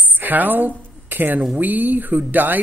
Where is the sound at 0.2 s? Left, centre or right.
Right.